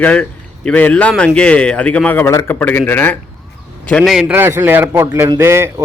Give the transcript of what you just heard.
இவையெல்லாம் அங்கே அதிகமாக வளர்க்கப்படுகின்றன. சென்னை இன்டர்நேஷ்னல் ஏர்போர்ட்லேருந்து.